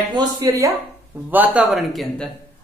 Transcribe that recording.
Atmosphere या वातावरण के अंदर।